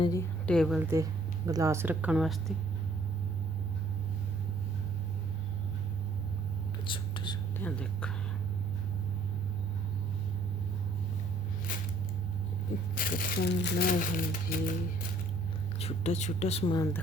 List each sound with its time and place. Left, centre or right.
0.0 s a woman's voice: centre
6.8 s whispering: centre
7.6 s speech: centre
11.7 s a sound: left
13.0 s speech: left
15.8 s speech: left